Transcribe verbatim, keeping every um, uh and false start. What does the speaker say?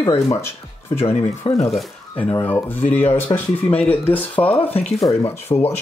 Very much for joining me for another N R L video, especially if you made it this far. Thank you very much for watching.